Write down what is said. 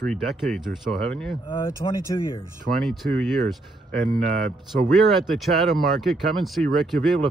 3 decades or so, haven't you? 22 years. 22 years. And so we're at the Chatham Market. Come and see Rick. You'll be able to